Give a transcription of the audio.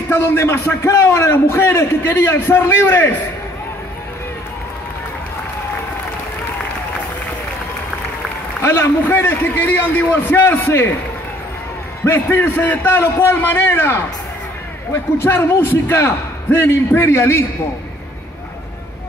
Donde masacraban a las mujeres que querían ser libres. A las mujeres que querían divorciarse, vestirse de tal o cual manera, o escuchar música del imperialismo.